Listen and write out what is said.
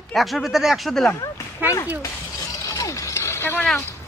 100-র ভিতরে 100 দিলাম। Thank you. ঠাকুমা নাও।